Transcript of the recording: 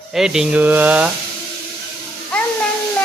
એ ઢીંગુ.